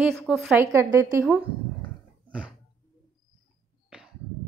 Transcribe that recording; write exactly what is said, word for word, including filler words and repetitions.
इसको फ्राई कर देती हूँ।